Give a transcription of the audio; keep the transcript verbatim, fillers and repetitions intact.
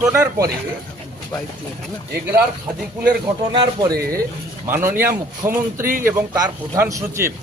ঘটনার পরে, এগরার খাদিকুলের ঘটনার পরে মাননীয় মুখ্যমন্ত্রী এবং তার প্রধান সচিব।